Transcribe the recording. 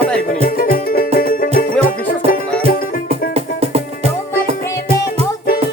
তাই গুনি, তুমি আমার বিশ্বাস করো না। তোমার প্রেমে।